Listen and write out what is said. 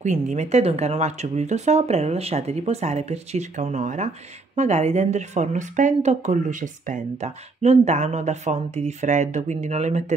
Quindi mettete un canovaccio pulito sopra e lo lasciate riposare per circa un'ora, magari dentro il forno spento con luce spenta, lontano da fonti di freddo, quindi non le mettete